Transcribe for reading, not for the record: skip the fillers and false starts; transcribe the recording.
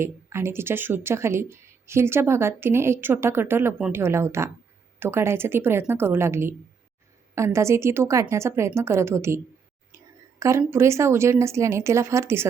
आणि तिच्या शूजच्या खाली हिलच्या भागात तिने एक छोटा कटर लपवून ठेवला होता. तो काढायचा ती प्रयत्न करू लागली. अंदाजे ती तो काढण्याचा प्रयत्न करत होती, कारण पुरेसा उजेड नसल्याने तिला फार दिसत.